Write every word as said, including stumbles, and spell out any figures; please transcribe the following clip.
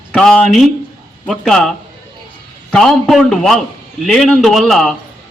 కానీ ఒక్క compound wall లేనందువల్ల.